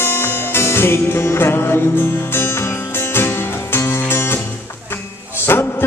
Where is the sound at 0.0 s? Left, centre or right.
Left.